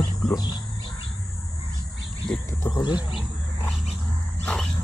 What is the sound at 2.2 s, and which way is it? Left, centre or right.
Speech, centre.